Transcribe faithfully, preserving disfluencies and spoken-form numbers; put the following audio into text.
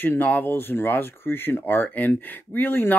Novels and Rosicrucian art, and really not.